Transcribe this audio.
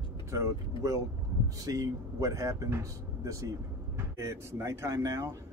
So we'll see what happens this evening. It's nighttime now.